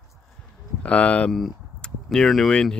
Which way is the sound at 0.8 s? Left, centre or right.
Left.